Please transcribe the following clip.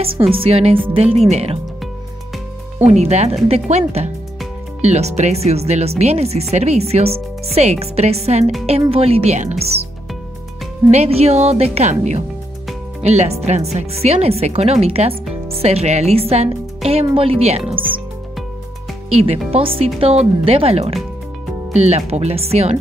Funciones del dinero. Unidad de cuenta. Los precios de los bienes y servicios se expresan en bolivianos. Medio de cambio. Las transacciones económicas se realizan en bolivianos. Y depósito de valor. La población